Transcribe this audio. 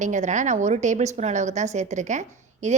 அப்படிங்கிறதுனால நான் 1 table spoon அளவுக்கு தான் சேர்த்துருக்கேன். இதே